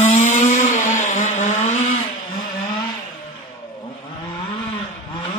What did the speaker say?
(no speech)